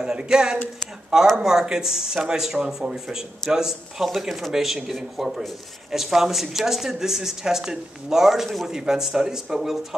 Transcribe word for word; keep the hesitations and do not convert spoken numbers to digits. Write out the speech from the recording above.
That again. Are markets semi-strong form efficient? Does public information get incorporated? As Fama suggested, this is tested largely with event studies, but we'll talk.